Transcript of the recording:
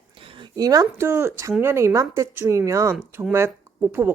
작년에 이맘때쯤이면 정말 목포.